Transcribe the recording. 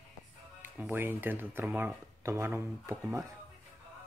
Voy a intentar tomar un poco más.